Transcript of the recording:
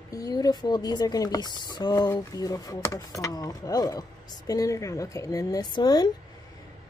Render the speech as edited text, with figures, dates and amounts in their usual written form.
Beautiful. These are going to be so beautiful for fall. Hello. Spinning around. Okay, and then this one.